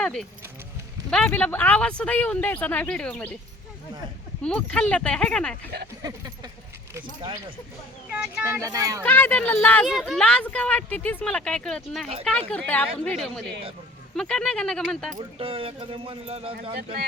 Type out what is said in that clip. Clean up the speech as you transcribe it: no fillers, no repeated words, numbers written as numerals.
भाभी, भाभीला आवाज सुद्धा येऊन द्यायचा नाही व्हिडिओ मध्ये. मुख खाल्ल्यात आहे, हाय का नाही? काय त्यांना लाज लाज का वाटते तीच मला काय कळत नाही. काय करताय आपण व्हिडिओ मध्ये? मग का नाही का नका म्हणता? उलट एखादं म्हणलं आमच्या.